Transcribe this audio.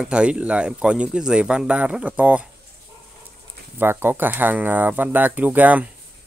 Thấy là em có những cái giày Vanda rất là to và có cả hàng Vanda kg.